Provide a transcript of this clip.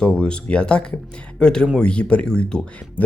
Свої атаки і отримую гіпер і ульту.